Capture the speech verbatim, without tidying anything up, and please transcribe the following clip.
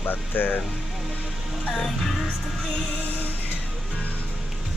Button.